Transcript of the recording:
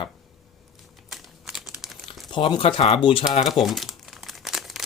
พร้อมคาถาบูชาครับผม